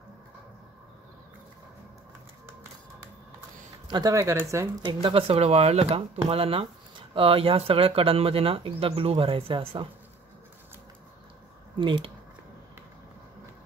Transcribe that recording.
आता काय करायचं आहे, एकदा का सगळं वाळलं का तुम्हाला ना ह्या सगळ्या कडांमध्ये ना एकदा ग्लू भरायचा आहे असा नीट.